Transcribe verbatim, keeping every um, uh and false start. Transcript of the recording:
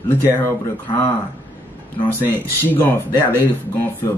Look at her over there crying. You know what I'm saying? She going, that lady gonna feel